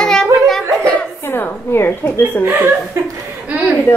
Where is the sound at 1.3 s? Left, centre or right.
Left.